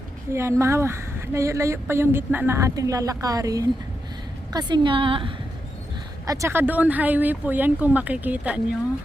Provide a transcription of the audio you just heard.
Ayan, layo-layo pa yung gitna na ating lalakarin. Kasi nga, at saka doon highway po yan kung makikita nyo.